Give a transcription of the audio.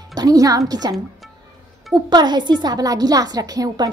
तनी यहाँ किचन में ऊपर है शीशा वाला गिलास रखे हैं ऊपर।